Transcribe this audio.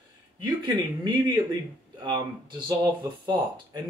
You can immediately dissolve the thought and